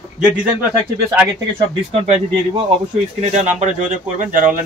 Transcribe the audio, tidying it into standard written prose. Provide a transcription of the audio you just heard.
যে ডিজাইনগুলো থাকছে বেশ আগে থেকে সব ডিসকাউন্ট প্রাইসে দিয়ে দিব। অবশ্যই স্ক্রিনে দেওয়া নাম্বারে যোগাযোগ করবেন যারা অনলাইন।